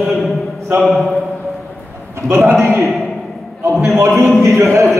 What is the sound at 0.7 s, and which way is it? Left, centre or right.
Speech, centre.